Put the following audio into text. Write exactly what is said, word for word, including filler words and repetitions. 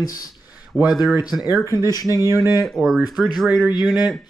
Whether it's an air conditioning unit or a refrigerator unit.